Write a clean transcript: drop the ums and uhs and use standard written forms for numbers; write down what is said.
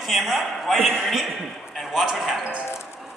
Camera right at Ernie and watch what happens.